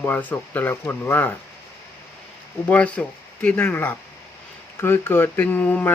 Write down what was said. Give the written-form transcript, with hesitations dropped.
บาสกแต่ละคนว่า อุบาสกที่นั่งหลับ เคยเกิดเป็นงูมา